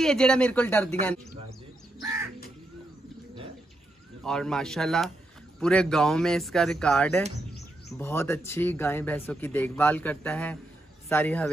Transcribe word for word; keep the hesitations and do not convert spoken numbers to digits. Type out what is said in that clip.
ये जेड़ा मेरे को डरदियां। और माशाल्लाह पूरे गांव में इसका रिकॉर्ड है, बहुत अच्छी गाय भैंसों की देखभाल करता है, सारी।